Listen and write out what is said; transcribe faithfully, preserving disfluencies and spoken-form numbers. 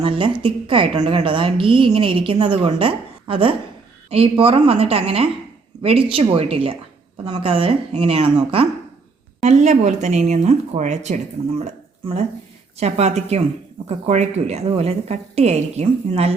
നല്ല തിക്കായിട്ടുണ്ട് കേട്ടോ. ആ ഗീ ഇങ്ങനെ ഇരിക്കുന്നത് കൊണ്ട് അത് ഈ പുറം വന്നിട്ട് അങ്ങനെ വെടിച്ചു പോയിട്ടില്ല. അപ്പോൾ നമുക്കത് എങ്ങനെയാണെന്ന് നോക്കാം. നല്ല പോലെ തന്നെ ഇനിയൊന്ന് കുഴച്ചെടുക്കണം. നമ്മൾ നമ്മൾ ചപ്പാത്തിക്കും ഒക്കെ കുഴയ്ക്കൂലേ, അതുപോലെ ഇത് കട്ടിയായിരിക്കും. നല്ല.